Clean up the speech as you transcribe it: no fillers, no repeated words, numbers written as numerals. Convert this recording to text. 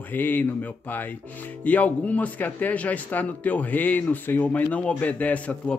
Reino, meu Pai. E algumas que até já estão no teu reino, Senhor, mas não obedece a tua